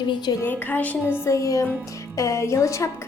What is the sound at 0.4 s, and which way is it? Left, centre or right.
Speech, left.